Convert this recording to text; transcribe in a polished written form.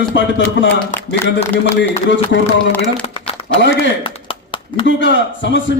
Party తరఫున మీకు అందరికి మిమ్మల్ని ఈరోజు కోరుతా ఉన్నాం మేడం. అలాగే ఇంకొక సమస్య.